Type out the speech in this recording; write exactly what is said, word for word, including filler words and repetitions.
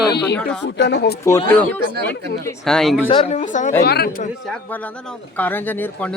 Photo. ಹಾ, English. ಯಾಕೆ ಬರಲ್ಲ ಅಂದ್ರೆ ನಾವು ಕಾರಂಜ ನೀರು ಕೊಂಡು.